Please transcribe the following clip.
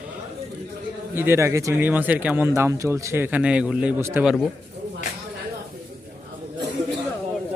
ঈদের আগে চিংড়ি মাছের কেমন দাম চলছে এখানে ঘুরলেই বুঝতে পারবো।